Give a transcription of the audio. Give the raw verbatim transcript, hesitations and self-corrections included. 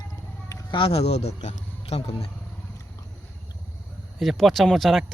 কাঁথা দেওয়া দরকার কাম কাম নাই। এই যে পচা মচা রাখতে।